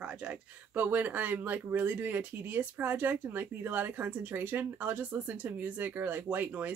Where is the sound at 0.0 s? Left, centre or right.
Centre.